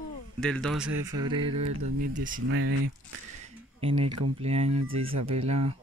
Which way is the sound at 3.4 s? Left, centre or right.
Centre.